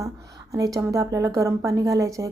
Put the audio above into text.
आणि याच्यामध्ये आपल्याला गरम पाणी घालायचं आहे.